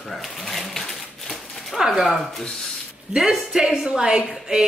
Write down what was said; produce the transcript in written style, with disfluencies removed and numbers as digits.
Crap. Oh my god. This tastes like a